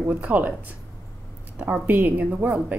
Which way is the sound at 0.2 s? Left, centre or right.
Right.